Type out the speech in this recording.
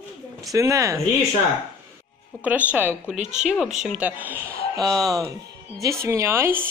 Сына! Гриша! Украшаю куличи, в общем-то. Здесь у меня.